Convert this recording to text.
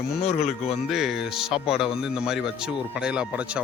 முன்னோர்களுக்கு வந்து சாப்பாடை வந்து இந்த மாதிரி வச்சு ஒரு படையலாக படைச்சு.